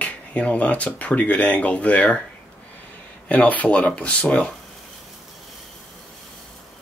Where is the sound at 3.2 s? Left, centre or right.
Left.